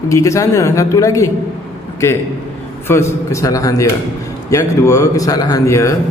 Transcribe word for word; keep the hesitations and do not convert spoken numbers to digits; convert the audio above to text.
Pergi ke sana satu lagi. Okey. First kesalahan dia. Yang kedua kesalahan dia.